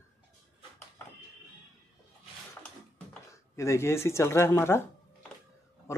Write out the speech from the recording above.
ये देखिए एसी चल रहा है हमारा। और